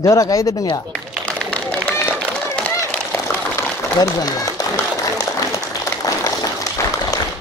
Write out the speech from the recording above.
ஜோரா கைதட்டுங்கய்யா. சரி சாமி.